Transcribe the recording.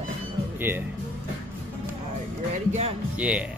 Yeah. All right, you ready to go? Yeah.